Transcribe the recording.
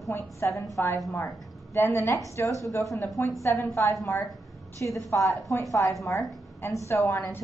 0.75 mark. Then the next dose would go from the 0.75 mark to the 0.5 mark, and so on until